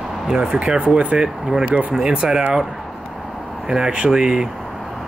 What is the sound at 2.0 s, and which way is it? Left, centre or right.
Speech, right.